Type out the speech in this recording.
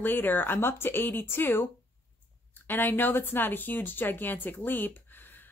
Later, I'm up to 82, and I know that's not a huge, gigantic leap,